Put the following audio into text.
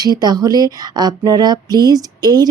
তাহলে আপনারা প্লিজ এই